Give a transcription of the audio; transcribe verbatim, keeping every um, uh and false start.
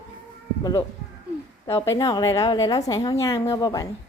บ่ลูก เราไปนอกเลยแล้วเลยเราใส่เฮาย่างเมื่อบ่บัดนี้